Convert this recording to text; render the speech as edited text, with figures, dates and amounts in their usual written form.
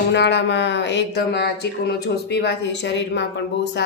ઉનાળામાં એકદમ આ ચીકુનું જ્યુસ પીવાથી શરીરમાં પણ બહુ સારું.